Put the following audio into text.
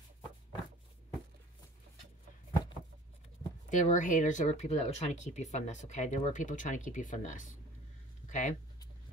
There were haters. There were people that were trying to keep you from this, okay? There were people trying to keep you from this, okay?